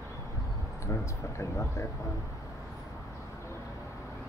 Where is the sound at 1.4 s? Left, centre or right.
Left.